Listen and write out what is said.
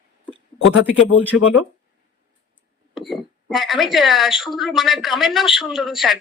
কোথা থেকে বলছো বলো? হ্যাঁ, আমি সুন্দর, মানে গ্রামের নাম সুন্দর স্যার।